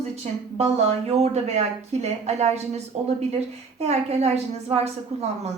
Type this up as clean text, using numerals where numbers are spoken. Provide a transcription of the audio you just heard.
İçin bala, yoğurda veya kile alerjiniz olabilir. Eğer ki alerjiniz varsa kullanmanız.